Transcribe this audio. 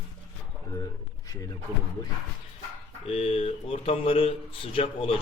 Şeyle konulmuş. Ortamları sıcak olacak.